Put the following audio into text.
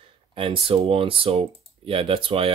and so on. So yeah, that's why